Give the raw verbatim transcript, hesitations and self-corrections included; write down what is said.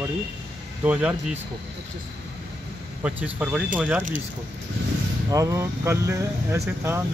फरवरी दो हज़ार बीस को, पच्चीस फरवरी दो हज़ार बीस को। अब कल ऐसे था।